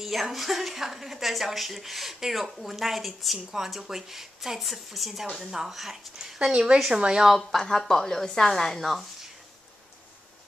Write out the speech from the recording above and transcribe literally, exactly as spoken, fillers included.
研磨两个多小时，那种无奈的情况就会再次浮现在我的脑海。那你为什么要把它保留下来呢？